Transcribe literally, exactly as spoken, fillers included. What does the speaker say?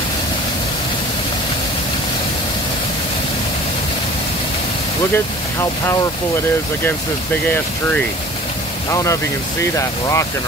Look at how powerful it is against this big ass tree. I don't know if you can see that rocking.